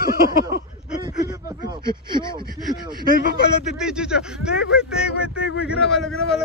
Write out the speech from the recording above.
¿Qué le pasó? No, El papalote, te chucho. Te, güey, te, güey, te, güey, grábalo, grábalo.